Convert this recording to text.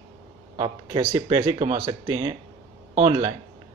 आप कैसे पैसे कमा सकते हैं ऑनलाइन।